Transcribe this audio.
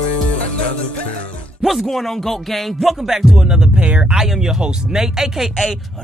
Another pair. What's going on, GOAT Gang? Welcome back to another pair. I am your host, Nate, aka.